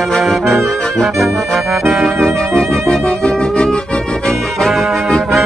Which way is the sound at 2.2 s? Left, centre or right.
Centre.